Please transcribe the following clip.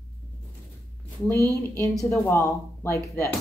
Lean into the wall like this.